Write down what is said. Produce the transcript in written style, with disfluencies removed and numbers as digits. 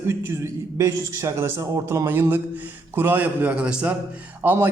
300-500 kişi arkadaşlar ortalama yıllık kura yapılıyor arkadaşlar. Ama